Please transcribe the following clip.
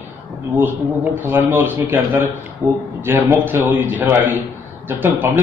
वो फसल में और इसमें क्या अंतर है, वो जहर मुक्त है और ये जहर वाली है। जब तक पब्लिक।